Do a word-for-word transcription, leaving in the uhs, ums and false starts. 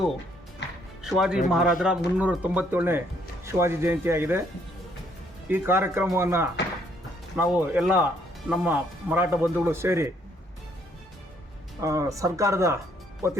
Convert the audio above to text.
ಶಿವಾಜಿ ಮಹಾರಾಜರ ಮುನ್ನೂರ ತೊಂಬತ್ತೇಳನೇ ಶಿವಾಜಿ ಜಯಂತಿಯಾಗಿದೆ. ಈ ಕಾರ್ಯಕ್ರಮವನ್ನು ನಾವು ಎಲ್ಲ ನಮ್ಮ ಮರಾಠ ಬಂಧುಗಳು ಸೇರಿ ಆ, ಸರ್ಕಾರದ ವತಿ.